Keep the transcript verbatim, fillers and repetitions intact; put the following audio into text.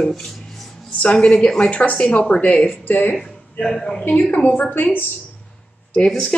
So I'm gonna get my trusty helper, Dave. Dave? Yeah. Can you come over, please? Dave is gonna